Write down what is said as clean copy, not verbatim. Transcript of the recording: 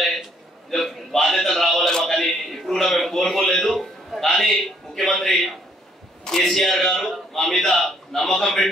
బాధ్యతలు రావాలి మాకని ఎప్పుడు కూడా మేము కోరుకోలేదు. కానీ ముఖ్యమంత్రి కేసీఆర్ గారు మా మీద నమ్మకం పెట్టి.